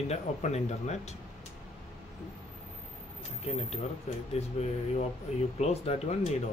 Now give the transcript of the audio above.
Open internet. Okay, network. This you close that one, need.